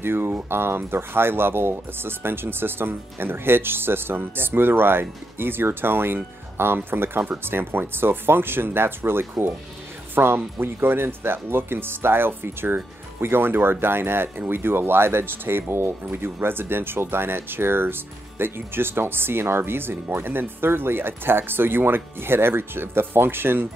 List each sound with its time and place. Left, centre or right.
0.0 s speech: right